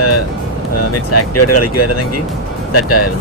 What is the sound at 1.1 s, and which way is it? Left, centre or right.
Speech, left.